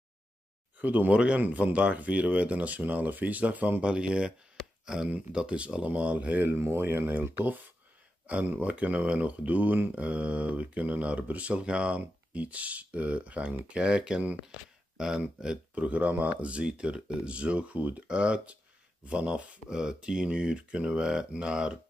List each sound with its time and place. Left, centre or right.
0.7 s speech: right
3.8 s speech: right
6.5 s speech: right
8.6 s speech: right
15.7 s speech: right